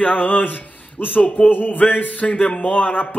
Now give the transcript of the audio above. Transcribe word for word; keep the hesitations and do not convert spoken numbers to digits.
Anjos. O socorro vem sem demora.